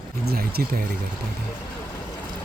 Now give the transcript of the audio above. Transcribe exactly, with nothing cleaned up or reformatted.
जायची तयारी करतात.